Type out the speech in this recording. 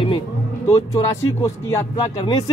में। तो 84 कोस की यात्रा करने से।